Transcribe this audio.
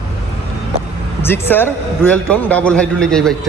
Gixxer dual tone double hydraulic এই বাইকটা।